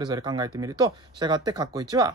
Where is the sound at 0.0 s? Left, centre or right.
Centre.